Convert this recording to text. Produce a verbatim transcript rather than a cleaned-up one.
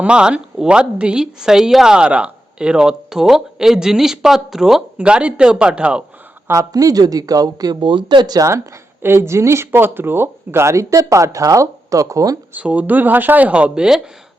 সামান ওয়াদ্দি সাইয়ারা, এর অর্থ এই জিনিসপত্র গাড়িতে পাঠাও। আপনি যদি কাউকে বলতে চান এই জিনিসপত্র গাড়িতে পাঠাও, তখন সৌদি ভাষায় হবে।